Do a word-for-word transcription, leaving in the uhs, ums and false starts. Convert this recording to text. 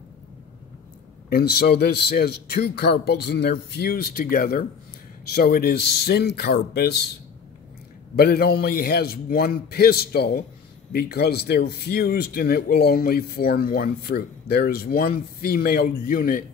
And so this has two carpels and they're fused together. So it is syncarpous, but it only has one pistil because they're fused and it will only form one fruit. There is one female unit.